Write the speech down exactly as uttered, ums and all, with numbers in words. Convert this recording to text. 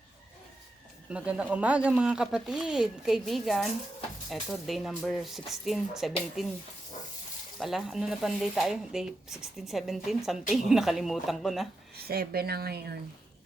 Magandang umaga, mga kapatid, kaibigan. Eto, day number sixteen, seventeen pala. Ano na pa day tayo? Day sixteen, seventeen, something. Nakalimutan ko na. Seven na ngayon.